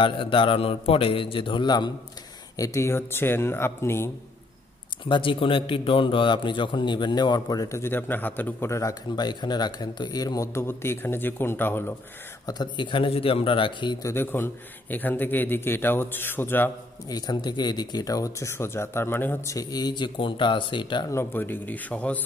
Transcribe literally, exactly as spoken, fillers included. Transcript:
দাঁড়ানোর পরে যে ধরলাম এটি হচ্ছেন আপনি বা যে কোনো একটি দণ্ড আপনি যখন নেবেন, নেওয়ার পর এটা যদি আপনি হাতের উপরে রাখেন বা এখানে রাখেন, তো এর মধ্যবর্তী এখানে যে কোণটা হলো, অর্থাৎ এখানে যদি আমরা রাখি, তো দেখুন এখান থেকে এদিকে এটা হচ্ছে সোজা, এখান থেকে এদিকে এটা হচ্ছে সোজা, তার মানে হচ্ছে এই যে কোণটা আছে এটা নব্বই ডিগ্রি। সহজ।